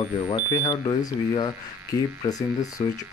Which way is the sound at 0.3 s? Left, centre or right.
Centre.